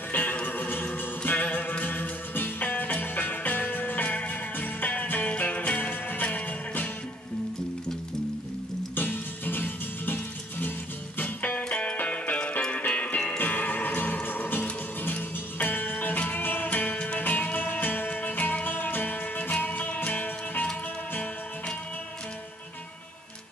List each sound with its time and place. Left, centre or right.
0.1 s music: left
8.9 s music: left
11.1 s music: left